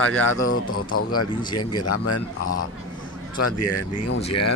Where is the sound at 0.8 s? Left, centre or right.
Left.